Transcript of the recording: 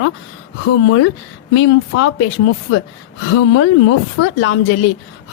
ஹுமுல் meme ஃபா பேஷ் முஃப், ஹுமுல் முஃப் லாம் ஜெல்லி.